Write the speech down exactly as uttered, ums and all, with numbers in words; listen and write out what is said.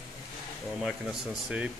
Então a máquina Sansei.